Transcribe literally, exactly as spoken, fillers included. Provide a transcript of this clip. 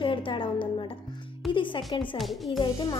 Shade తేడా ఉందన్నమాట. ఇది సెకండ్ శారీ. ఇదైతే.